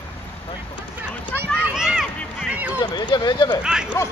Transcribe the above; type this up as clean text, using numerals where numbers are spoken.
Jedziemy, jedziemy, jedziemy! Rusz!